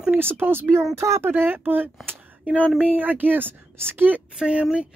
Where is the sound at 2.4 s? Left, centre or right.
Right.